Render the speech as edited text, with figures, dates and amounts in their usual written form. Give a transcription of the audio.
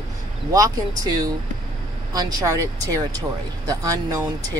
Walk into uncharted territory, the unknown territory.